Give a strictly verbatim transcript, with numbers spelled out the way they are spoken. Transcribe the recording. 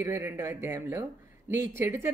ఇరవై రెండవ అధ్యాయంలో నీ చెడుతనం.